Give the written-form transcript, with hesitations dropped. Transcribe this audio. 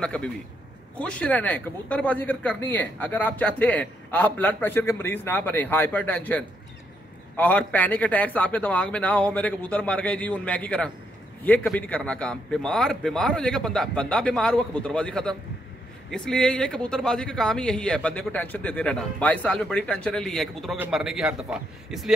कभी भी खुश रहना है। कबूतरबाजी अगर करनी है, अगर आप चाहते हैं आप ब्लड प्रेशर के मरीज ना बने, हाइपरटेंशन और पैनिक अटैक्स आपके दिमाग में ना हो, मेरे कबूतर मर गए जी उन मैं की करा, ये कभी नहीं करना काम। बीमार हो जाएगा बंदा, बंदा बीमार हुआ कबूतरबाजी खत्म। इसलिए ये कबूतरबाजी का काम ही यही है, बंदे को टेंशन देते रहना। 22 साल में बड़ी टेंशन ली है कबूतरों के मरने की हर दफा, इसलिए।